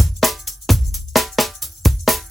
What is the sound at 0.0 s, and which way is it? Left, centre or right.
Music, centre.